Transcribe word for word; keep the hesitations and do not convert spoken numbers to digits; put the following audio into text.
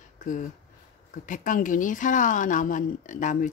그, 그 백강균이 살아남은 남을.